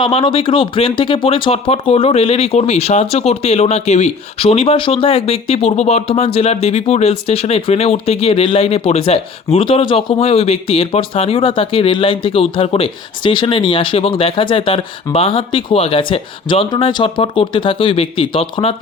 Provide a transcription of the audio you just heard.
অমানবিক রূপ, ট্রেন থেকে পড়ে ছটফট করলো রেলেরই কর্মী, সাহায্য করতে এলো না কেউই। শনিবার সন্ধ্যায় এক ব্যক্তি পূর্ব বর্ধমান জেলার দেবীপুর রেল স্টেশনে ট্রেনে উঠতে গিয়ে রেল লাইনে পড়ে যায়। গুরুতর জখম হয় ওই ব্যক্তি। এরপর স্থানীয়রা তাকে রেল লাইন থেকে উদ্ধার করে স্টেশনে নিয়ে আসে এবং দেখা যায় তার বাঁ হাতটি খোয়া গেছে। যন্ত্রণায় ছটফট করতে থাকে ওই ব্যক্তি। তৎক্ষণাৎ।